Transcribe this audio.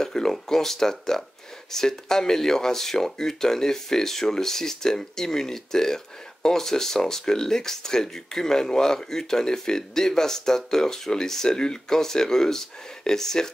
Que l'on constata. Cette amélioration eut un effet sur le système immunitaire, en ce sens que l'extrait du cumin noir eut un effet dévastateur sur les cellules cancéreuses et certaines